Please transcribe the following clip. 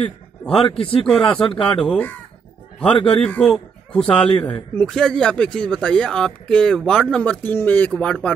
हर किसी को ration card हो, हर गरीब को खुशहाली रहे। मुखिया जी, आप एक चीज़ बताइए, आपके वार्ड नंबर 3 में एक वार्ड।